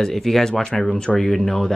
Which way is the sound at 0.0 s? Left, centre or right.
Centre.